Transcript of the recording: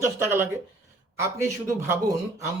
টাকা লাগে। আপনি শুধু ভাবুন।